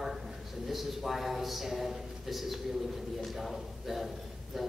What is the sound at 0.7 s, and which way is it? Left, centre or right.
Speech, centre.